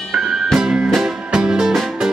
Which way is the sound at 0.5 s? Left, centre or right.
Centre.